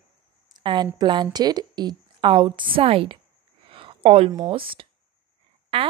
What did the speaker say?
and planted it outside. Almost.